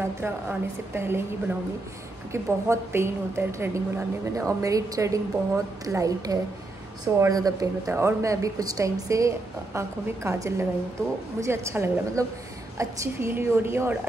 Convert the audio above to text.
यात्रा आने से पहले ही बनाऊंगी, क्योंकि बहुत पेन होता है थ्रेडिंग बनाने में ना, और मेरी थ्रेडिंग बहुत लाइट है, सो और ज़्यादा पेन होता है। और मैं अभी कुछ टाइम से आंखों में काजल लगाई हूँ तो मुझे अच्छा लग रहा है, मतलब अच्छी फील भी हो रही है और।